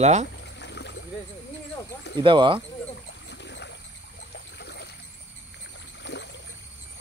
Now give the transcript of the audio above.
ಇದಾವ.